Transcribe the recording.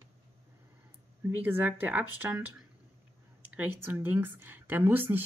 Und wie gesagt, der Abstand rechts und links, der muss nicht